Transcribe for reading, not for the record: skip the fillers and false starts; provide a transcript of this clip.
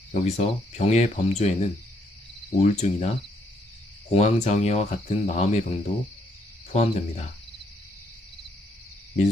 여기서 병의 범주에는 우울증이나 공황장애와 같은 마음의 병도 포함됩니다.